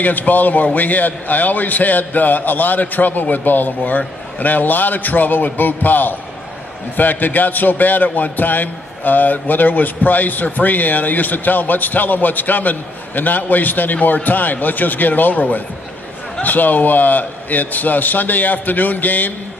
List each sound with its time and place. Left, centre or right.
0.0 s a man's voice: left